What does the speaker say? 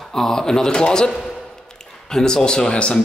Another closet, and this also has some